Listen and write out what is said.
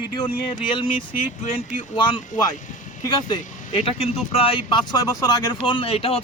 Video নিয়ে Realme C21Y, ঠিক আছে? এটা কিন্তু প্রায় 5-6 বছর আগের ফোন। এটা।